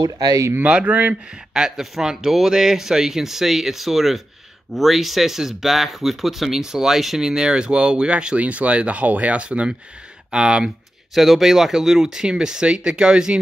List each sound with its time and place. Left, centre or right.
0.7 s speech: right
1.5 s speech: centre
11.1 s speech: centre